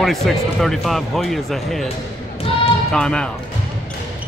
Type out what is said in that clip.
26-35, Hoya's ahead. Timeout.